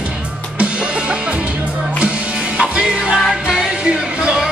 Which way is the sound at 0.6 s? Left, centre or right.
Right.